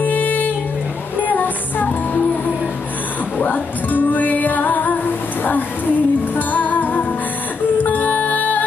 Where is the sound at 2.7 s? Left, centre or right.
Left.